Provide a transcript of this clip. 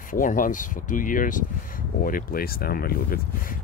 4 months, for 2 years, or replace them a little bit.